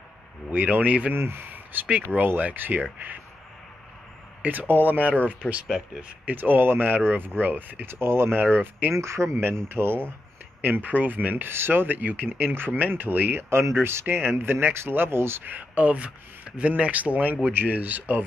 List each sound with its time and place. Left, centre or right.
0.5 s speech: right
1.1 s speech: right
4.4 s speech: right
5.1 s speech: left
5.9 s speech: right
7.9 s speech: right
8.9 s speech: right
10.6 s speech: right
11.4 s speech: right
13.4 s speech: right
15.4 s speech: right